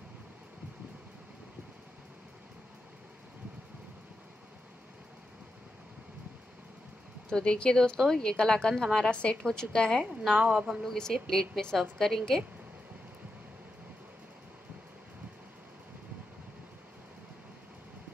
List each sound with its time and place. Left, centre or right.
7.2 s speech: centre
10.3 s speech: right
10.7 s a woman's voice: centre